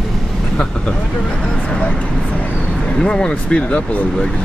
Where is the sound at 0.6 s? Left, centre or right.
Centre.